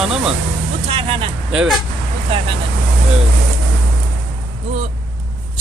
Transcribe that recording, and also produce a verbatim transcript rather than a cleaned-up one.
Mı? Bu tarhana. Evet. Bu tarhana. Evet. Bu.